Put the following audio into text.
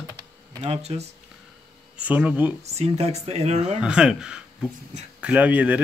Ne yapacağız? Sonra bu Syntax'ta error var mı? Hayır, bu klavyeleri.